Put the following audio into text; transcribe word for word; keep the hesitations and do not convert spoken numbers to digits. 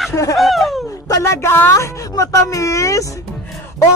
Talaga? Matamis?